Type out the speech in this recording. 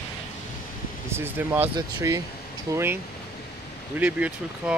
This is the Mazda 3 Touring, really beautiful car.